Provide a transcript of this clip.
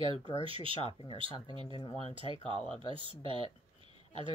Go grocery shopping or something and didn't want to take all of us. But other